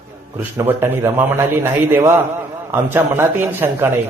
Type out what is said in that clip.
कृष्णभट्ट आणि रमा म्हणाली, नाही देवा, आमच्या मनातही शंका नाही.